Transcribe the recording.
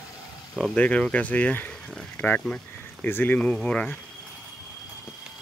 तो आप देख रहे हो कैसे ये ट्रैक में इजीली मूव हो रहा है।